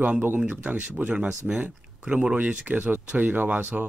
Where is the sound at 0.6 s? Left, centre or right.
Right.